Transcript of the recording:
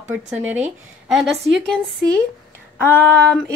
Opportunity. And as you can see,